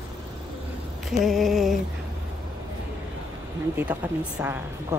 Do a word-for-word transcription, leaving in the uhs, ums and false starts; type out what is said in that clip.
Okay. Nandito kami sa